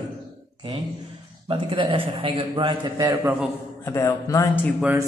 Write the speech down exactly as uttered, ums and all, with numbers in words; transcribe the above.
Okay. بعد كده آخر حاجة، write a paragraph of about ninety words.